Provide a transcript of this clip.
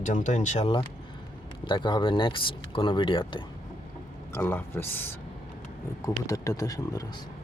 পর্যন্ত ইনশাআল্লাহ দেখা হবে নেক্সট কোনো ভিডিওতে। আল্লাহ হাফেজ। কবুতরটা তো সুন্দর আছে।